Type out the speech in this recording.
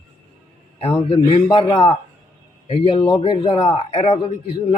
এখন যে মেম্বাররা, এই লগের যারা, এরা যদি কিছু না।